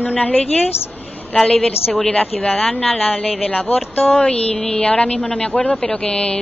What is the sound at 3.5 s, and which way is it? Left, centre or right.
A woman's voice, left.